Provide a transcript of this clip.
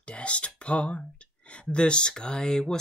Dest part, the sky was.